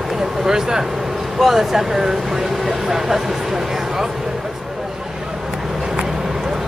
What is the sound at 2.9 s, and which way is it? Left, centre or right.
Speech, centre.